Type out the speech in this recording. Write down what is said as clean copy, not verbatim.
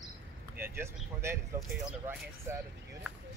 The adjustment for that is located on the right-hand side of the unit.